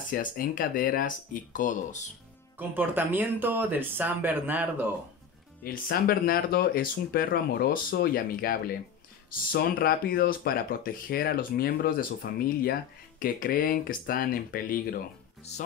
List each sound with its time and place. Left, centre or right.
0.1 s speech: left
2.7 s speech: centre
5.6 s speech: left
15.5 s music: left